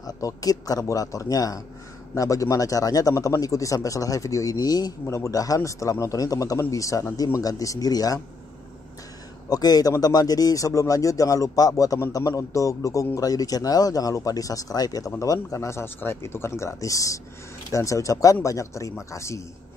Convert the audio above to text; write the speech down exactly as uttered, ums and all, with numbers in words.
Atau kit karburatornya. Nah, bagaimana caranya teman-teman ikuti sampai selesai video ini. Mudah-mudahan setelah menonton ini teman-teman bisa nanti mengganti sendiri ya. Oke teman-teman, jadi sebelum lanjut jangan lupa buat teman-teman untuk dukung Rayudi Channel, jangan lupa di subscribe ya teman-teman, karena subscribe itu kan gratis. Dan saya ucapkan banyak terima kasih.